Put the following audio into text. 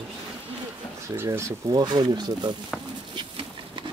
Все, конечно, плохо у них все там.